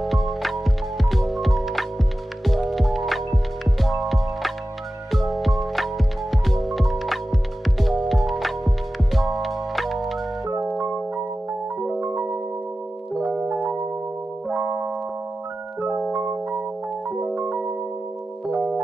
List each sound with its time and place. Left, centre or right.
0.0 s music: centre
10.6 s music: right
11.8 s music: right
16.1 s music: right